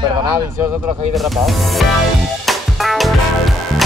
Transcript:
Perdonad, vicioso, otro que habéis derrapado.